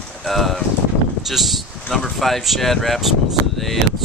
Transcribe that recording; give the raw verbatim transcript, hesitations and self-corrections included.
Uh, just number five Shad Raps most of the day.